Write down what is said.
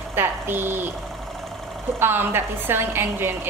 That the selling engine.